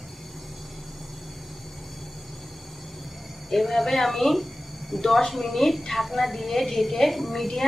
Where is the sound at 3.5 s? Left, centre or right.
Centre.